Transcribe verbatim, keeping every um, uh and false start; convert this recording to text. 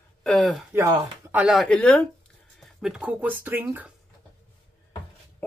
Äh, ja, à la Ille mit Kokosdrink.